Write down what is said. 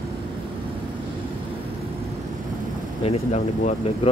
Nah, ini sedang dibuat background.